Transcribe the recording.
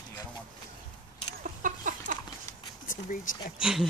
I don't want It's a reject.